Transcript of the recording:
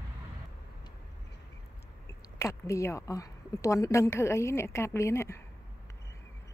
កាត់វាអស់មិនទាន់ដឹងធ្វើអីនេះកាត់វានេះ។